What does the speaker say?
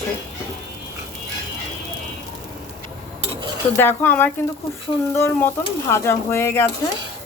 তো দেখো আমার কিন্তু খুব সুন্দর মতন ভাজা হয়ে গেছে।